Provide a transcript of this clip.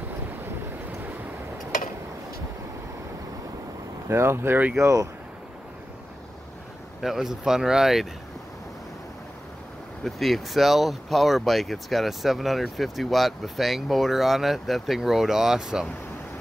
Well, there we go. That was a fun ride. With the Excel Powerbike, it's got a 750 watt Bafang motor on it. That thing rode awesome.